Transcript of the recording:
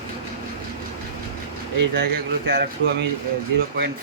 এই জায়গাগুলোতে আর একটু আমি 0.